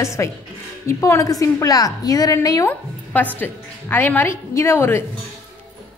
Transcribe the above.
5. இப்போ உனக்கு சிம்பிளாக இது ரெண்டையும் ஃபஸ்ட்டு, அதே மாதிரி இதை ஒரு.